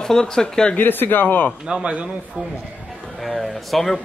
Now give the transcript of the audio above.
Falando que isso aqui é arguilha é cigarro, ó. Não, mas eu não fumo. É só meu.